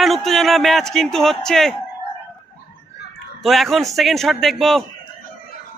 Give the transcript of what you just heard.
উত্তেজনা ম্যাচ কিন্তু হচ্ছে। তো এখন সেকেন্ড শট দেখবো।